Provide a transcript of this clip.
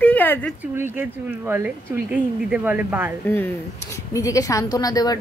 ঠিক আছে, চুলকে চুল বলে, চুলকে হিন্দিতে বলে বাল। নিজেকে সান্ত্বনা দেওয়ার।